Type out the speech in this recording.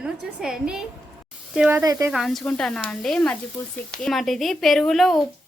చూసేయండి. తర్వాత అయితే కాంచుకుంటాను అండి మజ్జి పులుసుకి. మాట ఇది పెరుగులో.